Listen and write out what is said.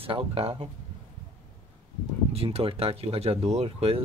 O carro, de entortar aqui o radiador, coisa.